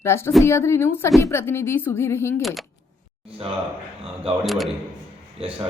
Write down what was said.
राष्ट्र सह्याद्री न्यूजसाठी प्रतिनिधी सुधीर हिंगे. शाळा गावडेवाडी या शाळेत.